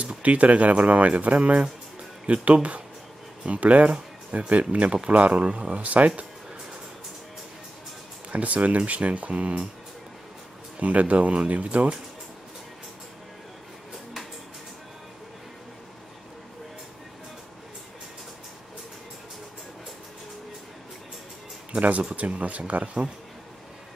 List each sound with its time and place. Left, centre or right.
0.2 s speech: right
8.3 s speech: right
10.8 s speech: right
22.1 s speech: right